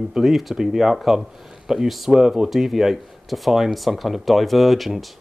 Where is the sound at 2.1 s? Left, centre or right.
Centre.